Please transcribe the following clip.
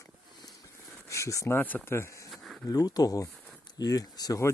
16 лютого, і сьогодні.